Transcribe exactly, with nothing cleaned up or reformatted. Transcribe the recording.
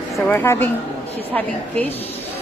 So we're having, she's having fish.